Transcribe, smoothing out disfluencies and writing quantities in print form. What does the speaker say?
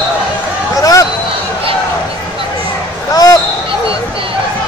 Get up! Stop!